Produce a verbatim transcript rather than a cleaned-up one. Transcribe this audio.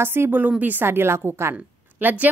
Belum bisa dilakukan. Letjen.